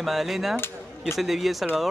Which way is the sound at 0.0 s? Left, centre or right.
Centre.